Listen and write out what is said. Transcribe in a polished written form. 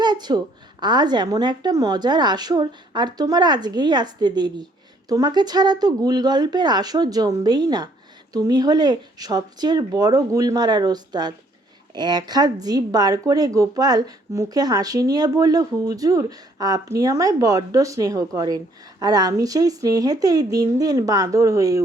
গেছো? আজ এমন একটা মজার আসর, আর তোমার আজকেই আসতে দেরি। তোমাকে ছাড়া তো গুল গল্পের আসর জমবেই না। তুমি হলে সবচেয়ে বড় গুলমারার ওস্তাদ। এক হাত জিভ বার করে গোপাল মুখে হাসি নিয়ে বলল, হুজুর, আপনি আমায় বড্ড স্নেহ করেন, আর আমি সেই স্নেহেতেই দিন দিন বাঁদর হয়ে।